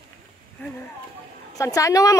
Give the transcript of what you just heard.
Sansano, ma'am.